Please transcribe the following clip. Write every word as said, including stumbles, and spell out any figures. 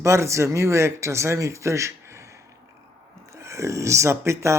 Bardzo miłe, jak czasami ktoś zapyta.